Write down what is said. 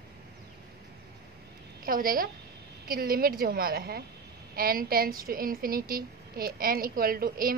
क्या हो जाएगा कि लिमिट जो हमारा है n tends to infinity a n equal to a।